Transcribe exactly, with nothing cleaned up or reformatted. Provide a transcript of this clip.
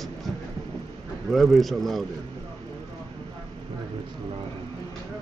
Wherever it's allowed in. Wherever it's allowed in.